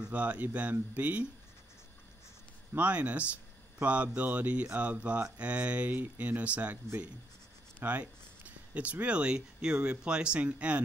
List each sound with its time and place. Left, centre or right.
0.0 s mantra: right
2.7 s mantra: right
7.8 s speech: right